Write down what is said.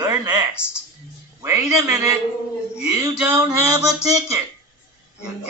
You're next. Wait a minute. You don't have a ticket.